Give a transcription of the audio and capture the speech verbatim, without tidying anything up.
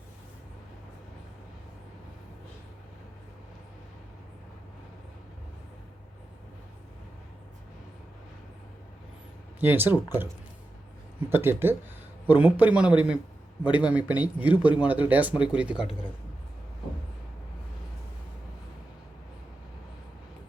ஏன் சார் உட்கரு. முப்பத்தி எட்டு, ஒரு முப்பரிமாண வடிவமை வடிவமைப்பினை இரு பரிமாணத்தில் டேஸ் முறை குறித்து காட்டுகிறது.